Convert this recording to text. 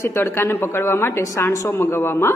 તડકાને પકડવા માટે સાણસો મગાવવામાં.